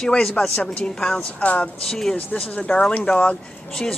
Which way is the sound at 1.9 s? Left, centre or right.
Centre.